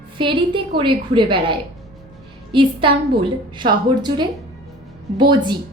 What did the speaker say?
ফেরিতে করে ঘুরে বেড়ায় ইস্তানবুল শহর জুড়ে। বোজি।